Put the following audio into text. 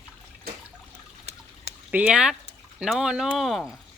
เปียก no no.